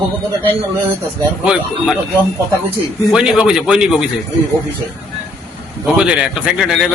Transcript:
করে টাইম লয়ে যেতেছে। যখন কথা কইছি। কই নিব কইছে, কই নিব কইছে? এই অফিসে। একটা সেক্রেটারি।